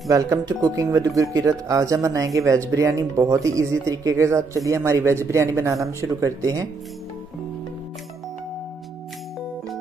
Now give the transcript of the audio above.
Welcome to cooking with Gurkirat. आज हम बनाएंगे वेज बिरयानी बहुत ही इजी तरीके के साथ। चलिए हमारी वेज बिरयानी बनाना हम शुरू करते हैं।